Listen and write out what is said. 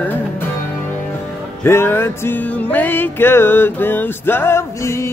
Here to make a most of.